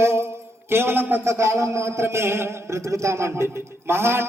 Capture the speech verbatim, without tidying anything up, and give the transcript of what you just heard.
కేవలం కొంతకాలం మాత్రమే బ్రతుకుతామండి. మహా.